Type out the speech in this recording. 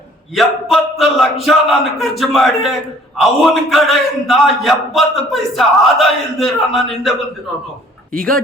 70 ಲಕ್ಷ ನಾನು ಖರ್ಚು ಮಾಡಿ ಅವನ ಕಡೆಯಿಂದ 70 ಪೈಸೆ ಆದಾಯ ಇಲ್ದಿರ ನಾನು ಹಿಂದೆ ಬಂದಿರೋನು. ಈಗ.